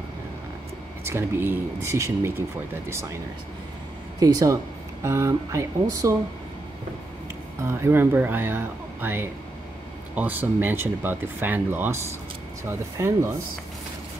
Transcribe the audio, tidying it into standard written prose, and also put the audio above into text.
It's gonna be decision making for the designers. Okay, so I remember I also mentioned about the fan loss. So the fan loss.